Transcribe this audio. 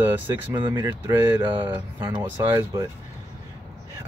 The 6mm thread, I don't know what size, but